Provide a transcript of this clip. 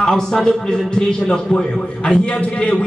Outstanding presentation of poem. And here today we